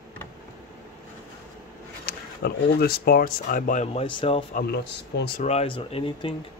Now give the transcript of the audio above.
And all these parts I buy myself. I'm not sponsorized or anything.